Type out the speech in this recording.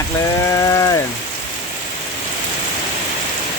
เลย